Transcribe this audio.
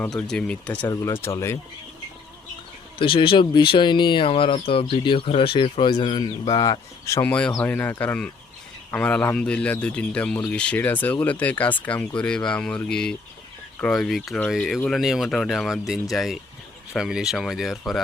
যে মিথ্যাচারগুলো চলে, তো সেই সব বিষয় নিয়ে আমার অত ভিডিও করার সেই প্রয়োজন বা সময় হয় না। কারণ আমার আলহামদুলিল্লাহ দুই তিনটা মুরগির শেড আছে, ওগুলোতে কাজ কাম করে বা মুরগি ক্রয় বিক্রয় এগুলো নিয়ে মোটামুটি আমার দিন যায় ফ্যামিলি সময় দেওয়ার পরে।